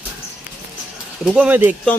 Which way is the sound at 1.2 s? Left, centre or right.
Centre.